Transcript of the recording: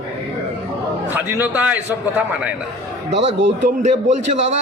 স্বাধীনতা এসব কথা মানায় না। দাদা, গৌতম দেব বলছে দাদা।